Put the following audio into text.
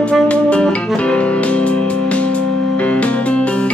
(no speech)